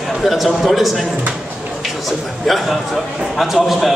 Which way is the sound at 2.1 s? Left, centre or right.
Centre.